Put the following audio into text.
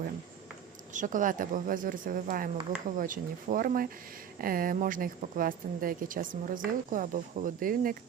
Шоколад або глазур заливаємо в охолоджені форми, можна їх покласти на деякий час в морозилку або в холодильник.